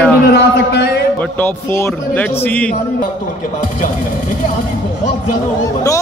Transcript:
But top 4, let's see.